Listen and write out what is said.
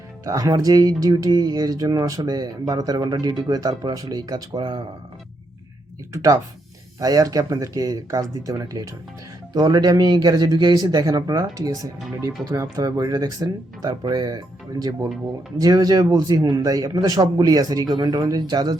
তা আমার যেই ডিউটি এর জন্য আসলে 12-13 ঘন্টা ডিউটি করে তারপর আসলে এই কাজ করা একটু টাফ, তাই আর কি আপনাদেরকে কাজ দিতে অনেক লেট হয়। তো অলরেডি আমি গ্যারেজে ঢুকে গেছি, দেখেন আপনারা, ঠিক আছে। অলরেডি প্রথমে আফতাবের বডিটা দেখছেন, তারপরে যে বলবো যেভাবে যেভাবে বলছি হুন্দাই আপনাদের সবগুলি আছে রিকোয়ারমেন্ট অনুযায়ী যা যা।